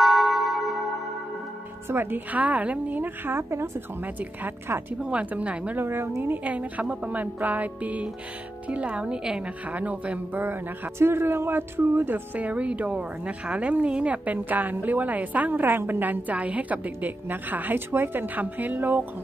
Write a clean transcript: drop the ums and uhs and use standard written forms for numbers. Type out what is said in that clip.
สวัสดีค่ะ เล่มนี้นะคะเป็นหนังสือของ Magic Cat ค่ะ ที่เพิ่งวางจำหน่ายเมื่อเร็วๆนี้นี่เองนะคะ เมื่อประมาณปลายปีที่แล้วนี่เองนะคะ November นะคะ ชื่อเรื่องว่า Through the Fairy Door นะคะ เล่มนี้เนี่ยเป็นการเรียกว่าอะไรสร้างแรงบันดาลใจให้กับเด็กๆนะคะ ให้ช่วยกันทำให้โลกของ